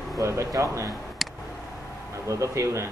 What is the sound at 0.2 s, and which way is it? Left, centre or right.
Speech, right.